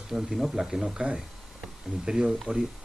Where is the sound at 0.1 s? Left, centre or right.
Centre.